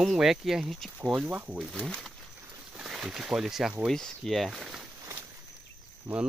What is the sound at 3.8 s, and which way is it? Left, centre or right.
Speech, centre.